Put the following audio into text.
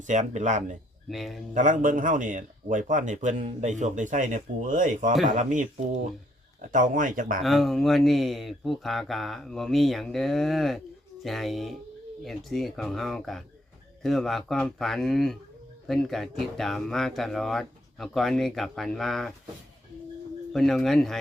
แสนเป็นล้านนี่ แม่น กำลังเบิ่งเฮานี่อวยพรให้เพิ่นได้โชคได้ชัยเนี่ยปู่เอ้ยขอบารมีปู่เตาง่อยจักบาท เอางวดนี้ผู้ขากะบ่มีหยังเด้อสิให้ FC ของเฮากะคือว่าความฝันเพิ่นกะติดตามมาตลอดเอาก่อนนี้กะฝันว่าเพิ่นเอาเงินให้